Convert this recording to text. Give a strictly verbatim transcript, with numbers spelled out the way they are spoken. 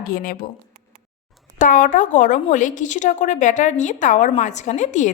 লাগিয়ে নেব। তাওয়াটা গরম হলে কিছুটা করে ব্যাটার নিয়ে তাওয়ার মাঝখানে দিয়ে।